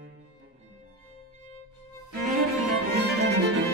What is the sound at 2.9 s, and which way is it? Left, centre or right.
Music, right.